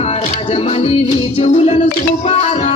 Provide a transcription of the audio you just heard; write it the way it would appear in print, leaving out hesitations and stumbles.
రాజమణి నీ చెవులను సూపారా.